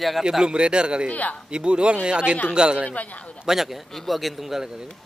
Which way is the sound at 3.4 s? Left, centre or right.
Centre.